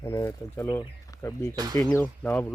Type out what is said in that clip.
અને તો ચલો, બી કન્ટિન્યુ નવા.